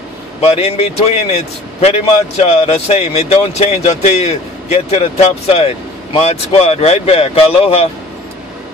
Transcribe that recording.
But in between, it's pretty much the same. It don't change until you get to the top side. Mod Squad, right back. Aloha.